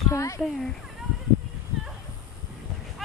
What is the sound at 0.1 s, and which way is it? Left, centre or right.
Speech, left.